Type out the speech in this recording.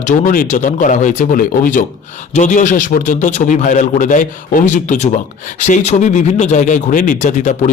যৌন নির্যাতন করা হয়েছে বলে অভিযোগ। যদিও শেষ পর্যন্ত ছবি ভাইরাল করে দেয় অভিযুক্ত যুবক। সেই ছবি বিভিন্ন জায়গায় ঘুরে নির্যাতিতা।